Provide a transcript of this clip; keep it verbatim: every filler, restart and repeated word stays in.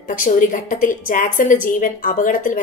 പക്ഷെ ഒരു ഘട്ടത്തിൽ ജാക്സന്റെ ജീവൻ അപകടത്തിൽ.